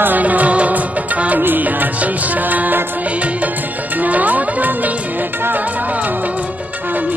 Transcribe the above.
আমি আছি সাথে, তুমি একা। আমি।